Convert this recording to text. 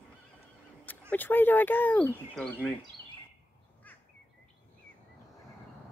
Which way do I go? She chose me.